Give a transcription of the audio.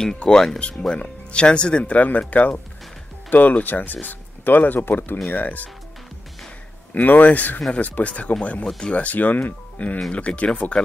5 años. Bueno, chances de entrar al mercado, todos los chances, todas las oportunidades. No es una respuesta como de motivación, lo que quiero enfocar.